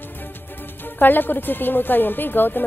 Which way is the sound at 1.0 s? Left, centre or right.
Left.